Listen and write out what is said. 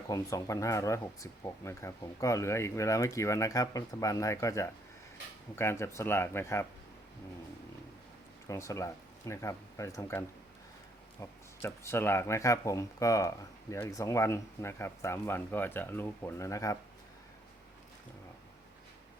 คม 2566 นะครับผมก็เหลืออีกเวลาไม่กี่วันนะครับ รัฐบาลไทยก็จะ ทำการจับสลากนะครับ กองสลากนะครับไปทำการ ออกจับสลากนะครับ ผมก็เดี๋ยวอีก 2 วันนะครับ 3 วันก็จะรู้ผลแล้วนะครับ